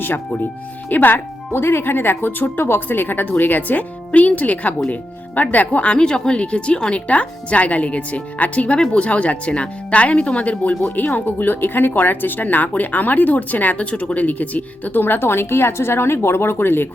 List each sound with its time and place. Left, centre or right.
0.9 s speech: left